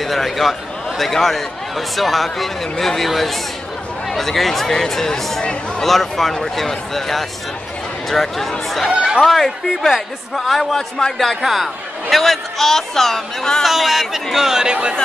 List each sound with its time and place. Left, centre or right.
0.0 s a man's voice: centre
11.0 s a man's voice: centre
11.4 s a man's voice: centre
13.7 s a man's voice: centre; by 15.0 s right